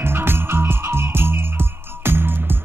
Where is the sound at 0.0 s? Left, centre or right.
Right.